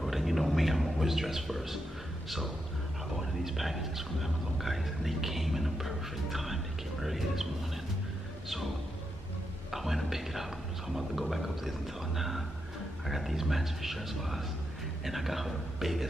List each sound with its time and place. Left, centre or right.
0.0 s a man's voice: centre
9.7 s speech: centre